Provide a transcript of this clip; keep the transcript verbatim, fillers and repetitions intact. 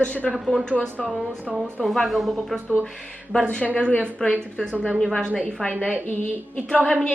Też się trochę połączyło z tą, z tą, z tą wagą, bo po prostu bardzo się angażuję w projekty, które są dla mnie ważne i fajne i, i trochę mniej.